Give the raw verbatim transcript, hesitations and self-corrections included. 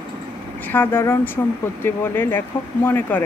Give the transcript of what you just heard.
সাধারণ সম্পত্তি বলে লেখক মনে করেন।